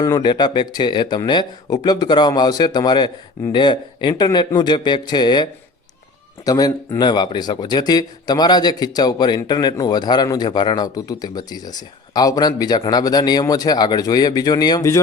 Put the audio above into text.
Data pack છે એ તમને ઉપલબ્ધ કરવામાં આવશે. તમારે ઇન્ટરનેટનું જે પેક છે એ તમે ન વાપરી શકો, જેથી તમારા જે ખીચ્ચા ઉપર ઇન્ટરનેટનું વધારાનું જે ભારણ આવતું હતું તે બચી જશે. આ ઉપરાંત બીજા ઘણા બધા નિયમો છે. આગળ જોઈએ બીજો નિયમ. બીજો.